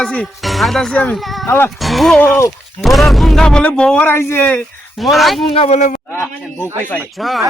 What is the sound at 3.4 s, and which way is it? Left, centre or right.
Speech, centre.